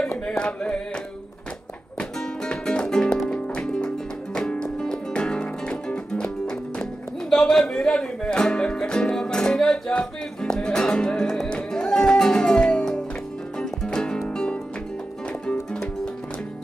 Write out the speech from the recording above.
Ni me hable. No me mire ni me hable, que tú no me mires, chapi, ni me hable.